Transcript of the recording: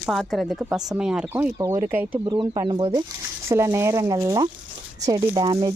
பார்க்குறதுக்கு பசுமையாக இருக்கும். இப்போ ஒரு கைட்டு ப்ரூன் பண்ணும்போது சில நேரங்களில் செடி டேமேஜ்.